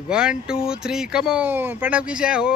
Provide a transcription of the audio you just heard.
1 2 3 come on, Pranav की जय हो।